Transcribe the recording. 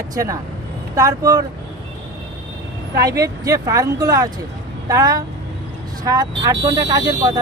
যাচ্ছে না। তারপর প্রাইভেট যে ফার্মগুলো আছে, তারা 7-8 ঘন্টা কাজের কথা।